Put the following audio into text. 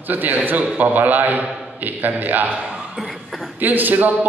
Chutiang chu pavalai ih kan ni a. Tin, Synod.